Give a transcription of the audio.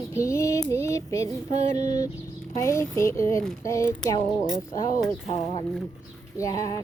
ผีนี้เป็นเพิ่นไผสิเอื่นแต่เจ้าเศร้าถอนอย่า